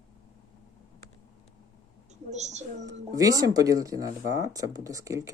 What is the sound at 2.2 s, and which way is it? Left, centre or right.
Speech, right.